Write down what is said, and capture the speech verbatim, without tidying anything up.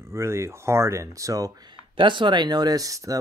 really harden. So that's what I noticed. Uh,